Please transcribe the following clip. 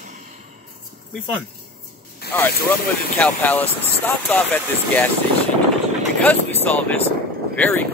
Be fun. All right, so we're on the way to the Cow Palace. Stopped off at this gas station because we saw this very